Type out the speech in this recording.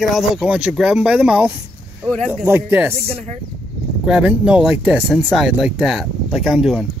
Get out of the hook. I want you to grab them by the mouth. Oh, that's going to hurt. Like this. Is it going to hurt? Grab it. No, like this. Inside, like that. Like I'm doing.